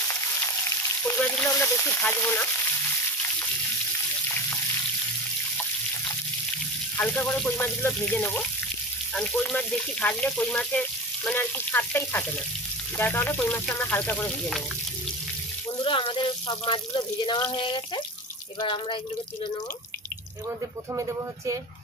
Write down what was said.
কই মাছগুলো আমরা বেশি ভাজবো না, হালকা করে কই মাছগুলো ভেজে নেবো। কারণ কই মাছ বেশি ভাজলে কই মাছের মানে আর কি স্বাদটাই থাকে না, যার কারণে কই মাছটা আমরা হালকা করে ভেজে নেবো। বন্ধুরা, আমাদের সব মাছগুলো ভেজে নেওয়া হয়ে গেছে। এবার আমরা এগুলোকে তুলে নেবো। এর মধ্যে প্রথমে দেবো হচ্ছে